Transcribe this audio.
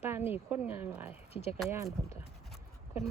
ป่านี่คนย่างหลาย ขี่จักรยานพร้อมจ้ะ คน